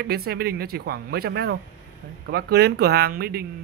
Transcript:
Bến xe Mỹ Đình nó chỉ khoảng mấy trăm mét thôi. Đấy, các bác cứ đến cửa hàng Mỹ Đình.